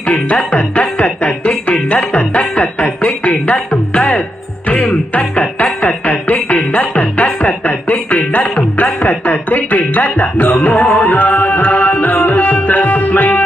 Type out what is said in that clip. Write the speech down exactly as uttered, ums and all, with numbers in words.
ಗಿಂಡ ತಕ್ಕ ದಿಗ್ಗಿಂಡ ತಕ್ಕ ದಿಗ್ಗಿಂಡ ತ ಧಿಂ ತಕ್ಕ ತಕ್ಕ ದಿಗ್ಗಿಂಡ ತಕ್ಕ ದಿಗ್ಗಿಂಡ ತಕ್ಕ ದಿಗ್ಗಿಂಡ. ನಮೋ ನಾಥ ನಮಸ್ತಸ್ಮೈ.